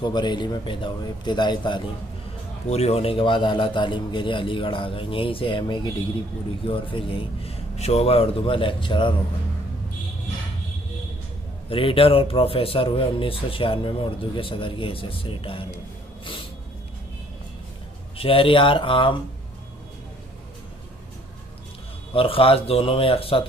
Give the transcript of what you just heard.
को बरेली में पैदा हुए। इब्तिदाई तालीम पूरी होने के बाद आला तालीम के लिए अलीगढ़ आ गए। यहीं से MA की डिग्री पूरी की और फिर यहीं शोबा उर्दू में लेक्चरर हो गए, रीडर और प्रोफेसर हुए। 1996 में उर्दू के सदर की हैसियत से रिटायर हुए। शहरियार आम और ख़ास दोनों में यकसा।